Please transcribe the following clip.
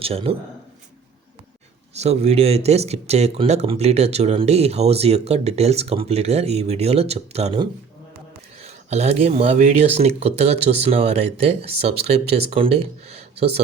వచ్చాను. So video అయితే skip చేయకుండా కంప్లీట్గా చూడండి. ఈ హౌస్ యొక్క డీటెయిల్స్ కంప్లీట్గా ఈ వీడియోలో చెప్తాను. అలాగే మా వీడియోస్ని కొత్తగా చూస్తున్న వారైతే సబ్స్క్రైబ్ చేసుకోండి. సో.